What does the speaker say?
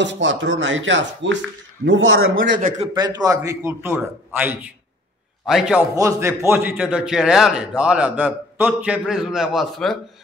Patron aici a spus, nu va rămâne decât pentru agricultură aici. Aici au fost depozite de cereale, de alea, de tot ce vreți dumneavoastră.